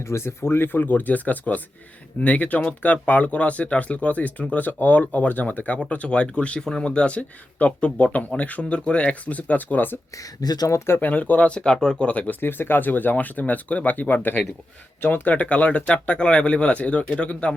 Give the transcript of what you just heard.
রয়েছে, fully full gorgeous কাজ করা আছে। নেকে চমৎকার পার্ল করা আছে, টার্সেল করা আছে, স্টোন করা আছে অল ওভার জামাতে। কাপড়টা হচ্ছে হোয়াইট গোল্ড শিফনের মধ্যে আছে, top to bottom অনেক সুন্দর করে এক্সক্লুসিভ কাজ করা আছে। নিচে চমৎকার প্যানেল করা আছে, কাটওয়ার্ক করা থাকবে, স্লিভসে কাজ হবে জামার সাথে ম্যাচ করে। বাকি পার্ট দেখাই দিব। চমৎকার একটা কালার, এটা চারটা কালার অ্যাভেলেবেল আছে। এটাও কিন্তু।